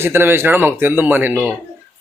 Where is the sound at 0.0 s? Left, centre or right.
Right.